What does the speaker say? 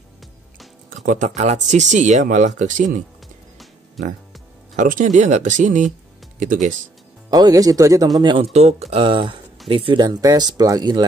Ke kotak alat sisi ya, malah ke sini. Nah, harusnya dia nggak ke sini gitu guys. Oke guys, itu aja teman-teman ya untuk review dan tes plugin.